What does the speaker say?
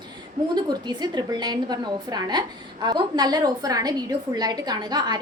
3 കുർത്തീസ് 999 എന്ന് പറഞ്ഞ ഓഫറാണ്. അപ്പം നല്ലൊരു ഓഫറാണ്. വീഡിയോ ഫുള്ളായിട്ട് കാണുക. ആരും